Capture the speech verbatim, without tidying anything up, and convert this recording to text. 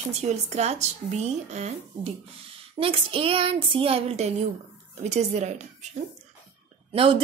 You will scratch B and D. Next, A and C, I will tell you which is the right option. Now.